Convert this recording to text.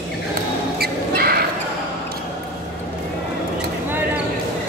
(no speech)